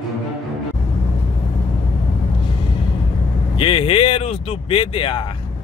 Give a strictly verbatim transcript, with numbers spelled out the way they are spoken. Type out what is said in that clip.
Guerreiros do B D A.